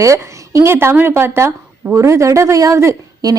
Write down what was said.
இங்க தமிழ் பார்த்தா ஒரு தடவையாவது என்னை